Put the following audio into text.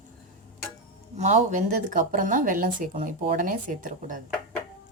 மாவு வெந்ததுக்கு அப்புறம் தான் வெல்லம் சேர்க்கணும். இப்போ உடனே சேர்த்துடக்கூடாது.